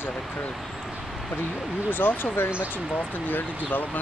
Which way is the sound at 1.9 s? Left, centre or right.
Left.